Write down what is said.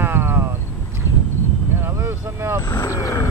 Gonna lose some altitude.